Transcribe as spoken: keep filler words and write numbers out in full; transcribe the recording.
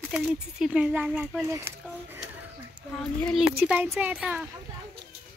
लिची टिप्न जानु, let's go. हगेर लिची पाइन्छ यता।